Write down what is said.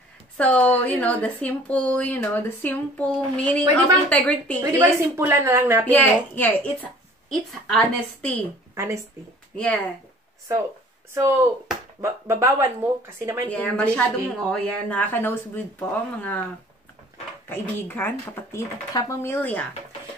So, the simple meaning of integrity Pwede ba is simpulan na lang natin, no? Yeah, it's honesty. Honesty. Yeah. So, babawan mo kasi naman English eh. Masyadong, oh, yeah, nakaka-nosebleed po, mga kaibigan, kapatid, at kapamilya.